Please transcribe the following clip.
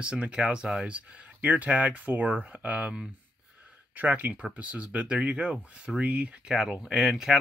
In the cow's eyes, ear tagged for tracking purposes, but there you go, three cattle. And cattle.